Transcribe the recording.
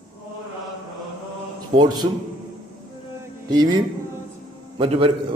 സ്പോർട്സും TVയും മറ്റു.